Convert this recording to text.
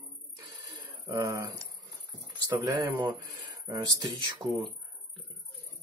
Вставляємо стрічку.